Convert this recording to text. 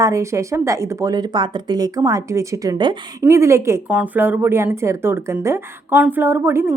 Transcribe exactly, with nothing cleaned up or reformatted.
ആറിയ ശേഷം ഇതുപോലെ ഒരു പാത്രത്തിലേക്ക് മാറ്റി വെച്ചിട്ടുണ്ട്. ഇനി ഇതിലേക്ക് കോൺഫ്ലവർ പൊടിയാണ് ചേർത്ത് കൊടുക്കുന്നത്. കോൺഫ്ലവർ പൊടി.